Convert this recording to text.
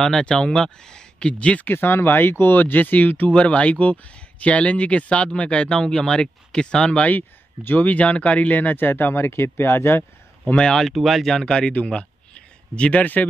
बताना चाहूँगा कि जिस किसान भाई को, जिस यूट्यूबर भाई को चैलेंज के साथ मैं कहता हूँ कि हमारे किसान भाई जो भी जानकारी लेना चाहता हमारे खेत पे आ जाए और मैं आल टू आल जानकारी दूंगा। जिधर से।